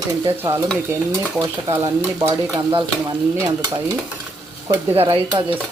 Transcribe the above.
తింటే చాలు, మీకు ఎన్ని పోషకాలు అన్ని బాడీకి అందాల్సినవన్నీ అందుతాయి. కొద్దిగా రైతా.